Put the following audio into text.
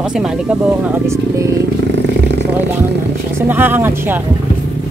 Kasi malikabok, naka-display. So, kailangan na siya. So, naaangat siya. Oh.